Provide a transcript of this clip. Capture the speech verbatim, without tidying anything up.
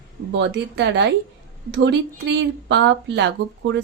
বধের দ্বারাই ধরিত্রীর পাপ লাঘব করে।